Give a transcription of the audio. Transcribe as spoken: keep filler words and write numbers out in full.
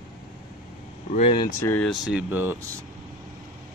Red interior seat belts.